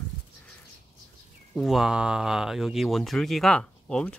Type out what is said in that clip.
우와, 여기 원줄기가 엄청.